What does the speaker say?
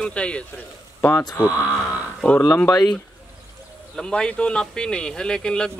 ऊंचाई है सुरेश। 5 फुट। और लंबाई? लंबाई तो नापी नहीं है, लेकिन लगभग।